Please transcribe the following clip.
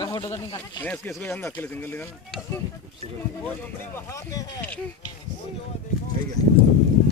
Photo तो निकाल। नहीं, इसको अकेले सिंगल निकाल।